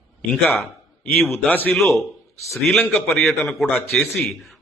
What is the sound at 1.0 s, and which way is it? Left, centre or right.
Speech, centre.